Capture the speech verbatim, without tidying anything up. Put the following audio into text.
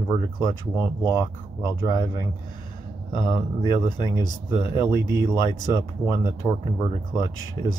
Converter clutch won't lock while driving. Uh, the other thing is the L E D lights up when the torque converter clutch is